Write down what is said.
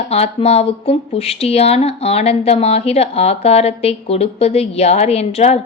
ஆத்மாவுக்கும் புஷ்டியான ஆனந்தமாகிற ஆகாரத்தை கொடுப்பது யார் என்றால்.